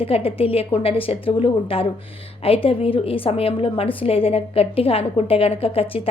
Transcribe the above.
ఎందుకంటే తెలియకుండానే శత్రువులు ఉంటారు. అయితే వీరు ఈ సమయంలో మనసులో ఏదైనా గట్టిగా అనుకుంటే కనుక ఖచ్చితంగా.